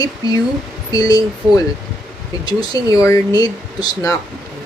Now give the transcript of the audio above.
Keep you feeling full, reducing your need to snack.